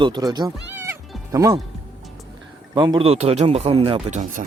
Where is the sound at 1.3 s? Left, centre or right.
Centre.